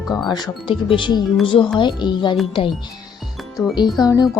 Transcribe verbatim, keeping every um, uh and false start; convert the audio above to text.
আর সব থেকে বেশি ইউজও হয় এই গাড়িটাই। তো এই কারণেও।